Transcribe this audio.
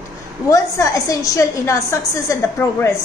Words are essential in our success and the progress.